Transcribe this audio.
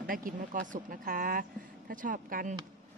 ได้กินมะละกอสุกนะคะ ถ้าชอบกัน